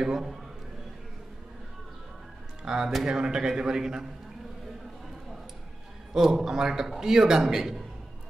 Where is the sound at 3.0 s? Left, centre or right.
Centre.